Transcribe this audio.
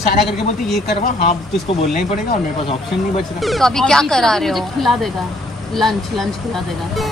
इशारा करके बोलती ये करवा, हाँ तो इसको बोलना ही पड़ेगा और मेरे पास ऑप्शन नहीं बच रहा। तो अभी क्या करा रहे हो? खिला देगा लंच खिला देगा।